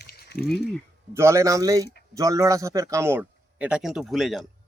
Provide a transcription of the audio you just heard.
জলে নামলেই জলঢোড়া সাপের কামড়, এটা কিন্তু ভুলে যান।